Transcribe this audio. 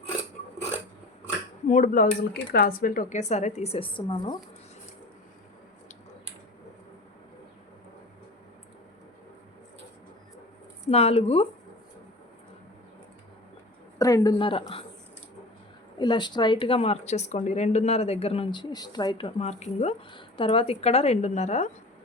మూడు బ్లౌజులకి cross belt ఒకేసారి తీసేస్తున్నాను. 4, 2.5 ఇలా స్ట్రైట్గా మార్క్ చేసుకోండి. 2.5 దగ్గర నుంచి స్ట్రైట్ మార్కింగ్, తర్వాత ఇక్కడ 2.5.